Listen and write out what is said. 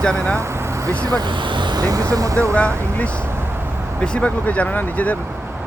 জানে না, বেশিরভাগ ল্যাঙ্গুয়েজের মধ্যে ওরা ইংলিশ বেশিরভাগ লোকে জানে না, নিজেদের।